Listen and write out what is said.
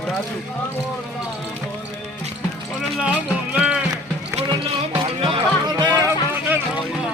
મોરલા બોલે, મોરલા બોલે, બોલે.